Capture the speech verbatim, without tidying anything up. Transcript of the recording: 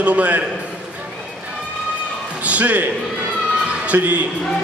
Numer trzy, czyli